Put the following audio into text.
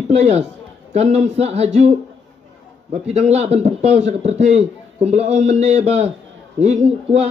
Players kan nom sa haju ba pidang la ban pau sa ka perthei kumbla ong mene ba nging kwa.